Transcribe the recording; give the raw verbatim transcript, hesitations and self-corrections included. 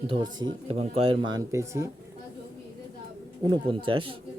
ধরছি এবং কয়ের মান পেয়েছি উনপঞ্চাশ।